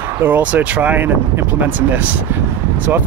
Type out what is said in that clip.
They're also trying and implementing this. So I've